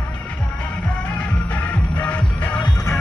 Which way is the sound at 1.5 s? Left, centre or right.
Centre.